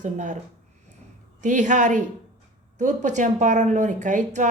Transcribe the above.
తీహారీ తూర్పు చంపారన్లోని కైత్వా.